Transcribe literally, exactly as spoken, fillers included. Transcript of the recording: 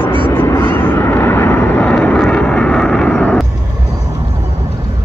(no speech)